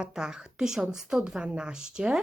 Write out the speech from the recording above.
Latach 1112.